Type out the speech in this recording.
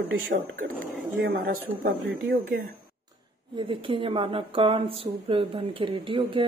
Dish out कर दिया। ये हमारा सूप अब रेडी हो गया है। ये देखिए, ये हमारा कॉर्न सूप बन के रेडी हो गया।